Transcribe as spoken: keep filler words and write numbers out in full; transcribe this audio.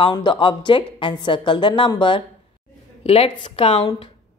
Count the object and circle the number. Let's count.